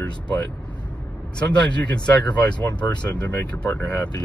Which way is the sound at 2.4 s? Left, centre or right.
Centre.